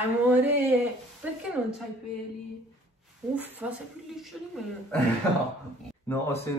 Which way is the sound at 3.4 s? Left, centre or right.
Centre.